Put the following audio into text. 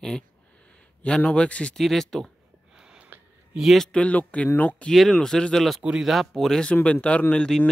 Ya no va a existir esto. Y esto es lo que no quieren los seres de la oscuridad. Por eso inventaron el dinero.